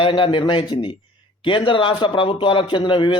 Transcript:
నిర్ణయించింది. కేంద్ర రాష్ట్ర ప్రభుత్వాలకు చెందిన వివిధ